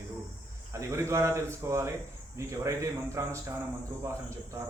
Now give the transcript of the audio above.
అది ఎవరి ద్వారా తెలుసుకోవాలి? మీకు ఎవరైతే మంత్రానుష్ఠానం మంత్రోపాసన చెప్తారో.